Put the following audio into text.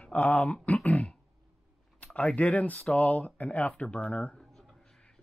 I did install an afterburner.